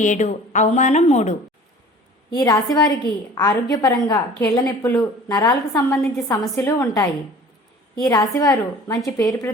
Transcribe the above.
7, అవమానం 3. ఈ రాశివారికి ఆరోగ్యపరంగా కీళ్ల నొప్పులు, నరాలకు సంబంధించి సమస్యలు ఉంటాయి. ఈ రాశివారు మంచి పేరు.